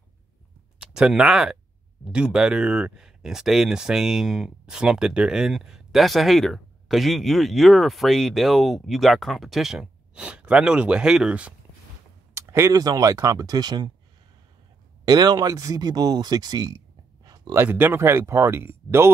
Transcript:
To not do better and stay in the same slump that they're in, that's a hater. Because you're afraid you got competition. Because I noticed with haters, haters don't like competition, and they don't like to see people succeed. Like the Democratic Party, those